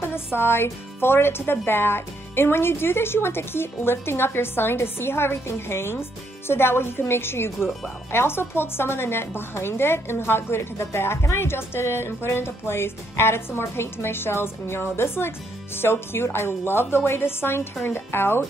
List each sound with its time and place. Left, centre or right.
0.0 s a woman's voice: left